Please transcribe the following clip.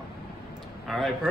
All right, perfect.